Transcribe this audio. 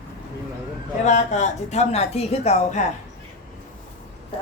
แต่ว่าก็จะทำหน้าที่คือเก่าค่ะ